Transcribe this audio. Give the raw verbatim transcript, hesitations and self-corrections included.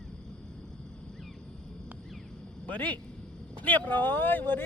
เบอร์ดี้ เรียบร้อยเบอร์ดี้.